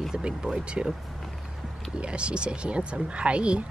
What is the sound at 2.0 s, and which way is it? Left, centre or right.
Speech, right.